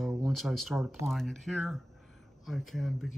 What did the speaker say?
So once I start applying it here, I can begin.